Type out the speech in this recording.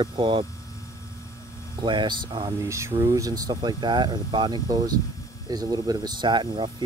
Paw glass on the shrews and stuff like that, or the Bodnik bows, is a little bit of a satin rough